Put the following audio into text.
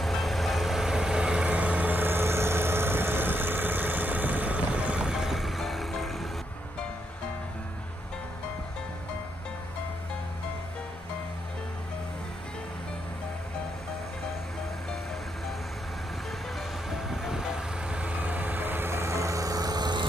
(no speech)